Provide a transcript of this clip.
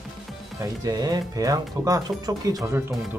자, 이제 배양토가 촉촉히 젖을 정도로.